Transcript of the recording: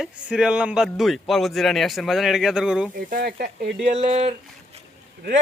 Serial number 2 পর্বত যেটা নিয়ে আসছেন ভাইজান, এটা কি এত গরু? এটা একটা এডিএল এর।